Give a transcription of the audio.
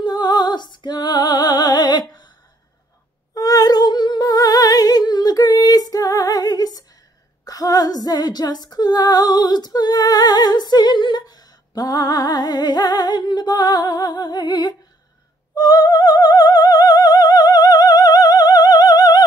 The sky. I don't mind the gray skies, 'cause they're just clouds passing by and by.